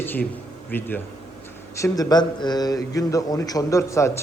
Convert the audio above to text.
Çekeyim video. Şimdi ben günde 13-14 saat.